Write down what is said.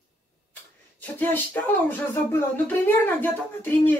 Что-то я считала, уже забыла. Ну, примерно где-то на 3 месяца.